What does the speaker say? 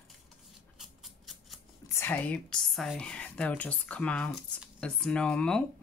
taped, so they'll just come out as normal.